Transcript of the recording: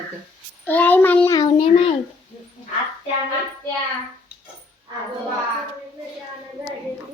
ए आई, मला नाव नाही माहित. आत्या, आत्या, आजोबा.